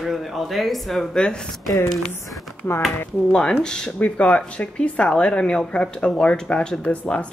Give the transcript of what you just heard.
Literally all day. So this is my lunch. We've got chickpea salad. I meal prepped a large batch of this last